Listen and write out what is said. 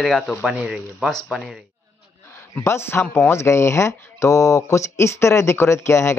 तो बने रहिए, बस बने रहिए। बस हम पहुंच गए हैं। तो कुछ इस तरह डेकोरेट किया है।